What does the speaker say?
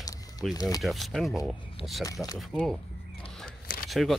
But you're going to have to spend more. I said that before. So you've got